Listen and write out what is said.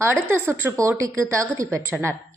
அடுத்த சுற்று போட்டிக்கு தகுதி பெற்றனர்.